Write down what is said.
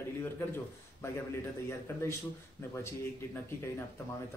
Deliver કરજો, બાકી આપણે લેટર તૈયાર કરી દઈશું અને પછી એક ડેટ નક્કી કરીને આપ તમામે.